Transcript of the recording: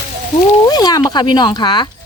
อุ้ยงามบ่ค่ะพี่น้องค่ะ